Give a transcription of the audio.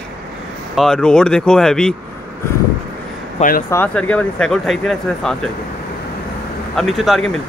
और रोड देखो heavy, final सांस चढ़ गया, बस साइकिल उठाई थी ना, इससे सांस चढ़ गया। अब नीचे उतार के मिलते।